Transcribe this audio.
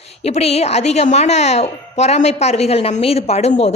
இப்படி அதிகமான பொறாமை பார்வைகள் நம் மீது படும்போது.